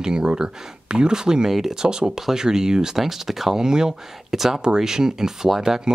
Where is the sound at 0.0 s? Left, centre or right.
Right.